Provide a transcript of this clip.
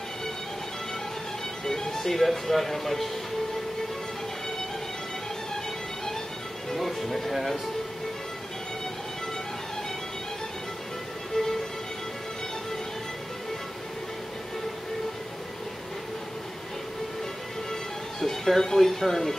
So you can see that's about how much motion it has. It says carefully turn the